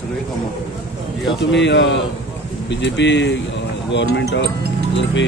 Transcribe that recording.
सगळीं कामां जी सो तुमी BJP गव्हर्मेंटा तर्फे.